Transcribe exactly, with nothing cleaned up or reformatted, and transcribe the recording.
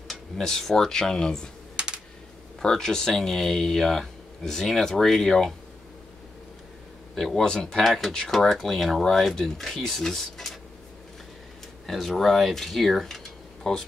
Misfortune of purchasing a uh, Zenith radio that wasn't packaged correctly and arrived in pieces has arrived here. Post.